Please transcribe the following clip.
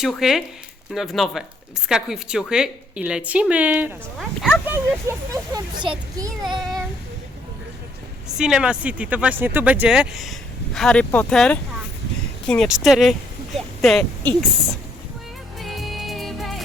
Ciuchy, no w nowe. Wskakuj w ciuchy i lecimy. Okej, już jesteśmy przed kinem. Cinema City, to właśnie tu będzie Harry Potter. Kinie 4DX.